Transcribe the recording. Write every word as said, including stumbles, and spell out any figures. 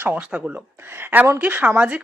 সংস্থাগুলো। এমনকি সামাজিক।